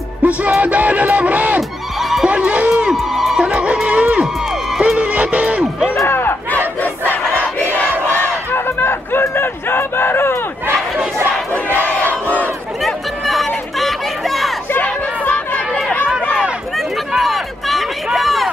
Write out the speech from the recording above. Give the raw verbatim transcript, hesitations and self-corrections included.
لشهدائنا الأبرار، واليوم سنقوم به كل الوطن. نبني الصحراء بالأرواح رغم كل الجبروت، نحن شعب لا يموت. من القمة للقاعدة، شعب صامد للعودة. من القمة للقاعدة.